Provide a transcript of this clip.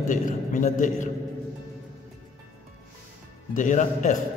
الدائرة F.